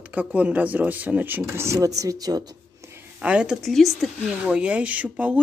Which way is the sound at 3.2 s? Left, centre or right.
Centre.